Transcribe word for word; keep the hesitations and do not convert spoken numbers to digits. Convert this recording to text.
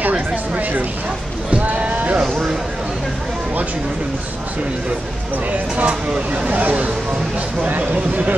Corey, nice to meet you. Yeah, we're launching women's soon, but um, I don't know if you can afford.